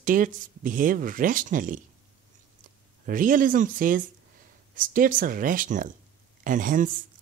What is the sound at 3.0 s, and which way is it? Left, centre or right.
Speech, right.